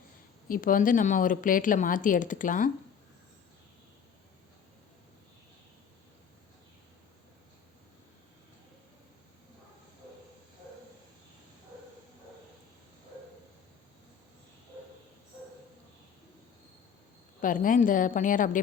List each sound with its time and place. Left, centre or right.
0.4 s speech: left
17.4 s speech: left